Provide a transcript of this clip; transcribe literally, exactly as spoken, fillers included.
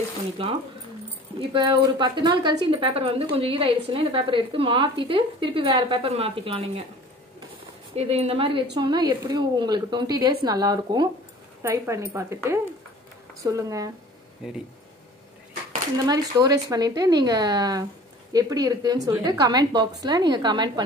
பண்ணிக்கலாம். இப்போ ஒரு பத்து நாள் கழிச்சு இந்த பேப்பர் வந்து கொஞ்சம் ஈராயிடுச்சுன்னா இந்த பேப்பரை எடுத்து மாற்றிட்டு திருப்பி வேறு பேப்பர் மாற்றிக்கலாம். நீங்கள் இது இந்த மாதிரி வச்சோம்னா எப்படியும் உங்களுக்கு டுவெண்ட்டி டேஸ் நல்லாயிருக்கும். ட்ரை பண்ணி பார்த்துட்டு சொல்லுங்கள். ரெடி. இந்த மாதிரி ஸ்டோரேஜ் பண்ணிவிட்டு நீங்கள் எப்படி இருக்குன்னு சொல்லிட்டு கமெண்ட் பாக்ஸில் நீங்கள் கமெண்ட் பண்ண.